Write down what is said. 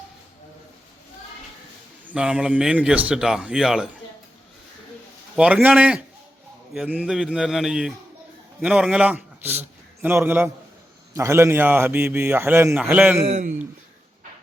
ഇതാണ് നമ്മളെ main guest ഇട്ടാ. ഈ ആള് ഉറങ്ങാണേ. എന്ത് വിരുന്നുകാരനാണ് ഈ? ഇങ്ങനെ ഉറങ്ങലാ, ഇങ്ങനെ ഉറങ്ങലാ. അഹ്ലൻ യാ ഹബീബി, അഹ്ലൻ അഹ്ലൻ.